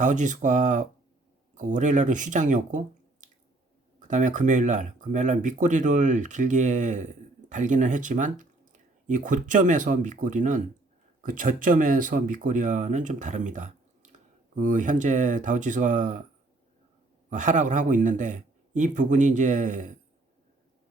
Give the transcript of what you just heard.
다우지수가 월요일 날은 휴장이었고, 그 다음에 금요일 날 밑꼬리를 길게 달기는 했지만 이 고점에서 밑꼬리는 그 저점에서 밑꼬리와는 좀 다릅니다. 현재 다우지수가 하락을 하고 있는데 이 부분이 이제